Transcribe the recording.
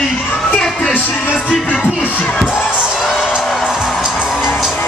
Fuck that shit, let's keep it pushing.